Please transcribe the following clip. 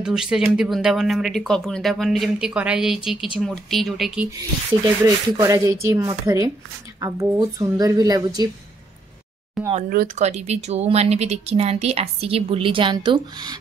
ଦୃଶ୍ୟ ଯେମିତି ବୃନ୍ଦାବନ, ଆମର ଏଠି ବୃନ୍ଦାବନରେ ଯେମିତି କରାଯାଇଛି କିଛି ମୂର୍ତ୍ତି, ଯେଉଁଟାକି ସେଇ ଟାଇପ୍ର ଏଠି କରାଯାଇଛି ମଠରେ, ଆଉ ବହୁତ ସୁନ୍ଦର ବି ଲାଗୁଛି। ମୁଁ ଅନୁରୋଧ କରିବି, ଯେଉଁମାନେ ବି ଦେଖିନାହାନ୍ତି ଆସିକି ବୁଲି ଯାଆନ୍ତୁ।